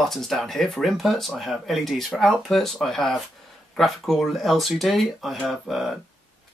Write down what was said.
Buttons down here for inputs, I have LEDs for outputs, I have graphical LCD, I have